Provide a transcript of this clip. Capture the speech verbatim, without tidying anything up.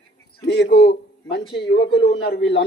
మీకు మంచి యువకులు ఉన్నారు. వీళ్ళు.